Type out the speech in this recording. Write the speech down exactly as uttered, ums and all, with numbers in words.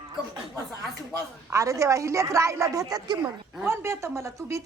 अरे देवा, ही लेकर आईला भेटतात की मग कोण भेट मला? तू.